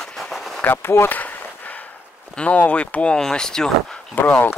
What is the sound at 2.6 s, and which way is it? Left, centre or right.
Speech, left.